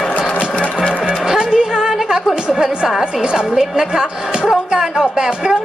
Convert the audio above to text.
ท่านที่ 5 นะคะ คุณสุพรรษาศรีสำลิดนะคะ โครงการออกแบบเครื่อง